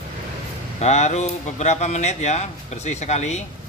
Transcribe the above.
Baru beberapa menit ya, bersih sekali.